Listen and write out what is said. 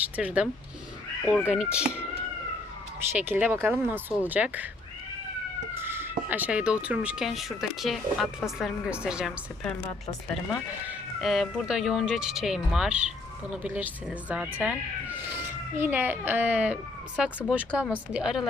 Karıştırdım. Organik bir şekilde bakalım nasıl olacak. Aşağıda oturmuşken şuradaki atlaslarımı göstereceğim size. Pembe atlaslarımı. Burada yonca çiçeğim var. Bunu bilirsiniz zaten. Yine saksı boş kalmasın diye aralara